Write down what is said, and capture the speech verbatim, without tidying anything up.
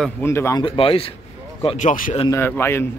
Wander round with boys. Got Josh and uh, Ryan.